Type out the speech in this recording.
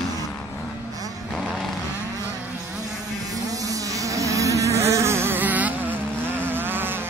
(no speech)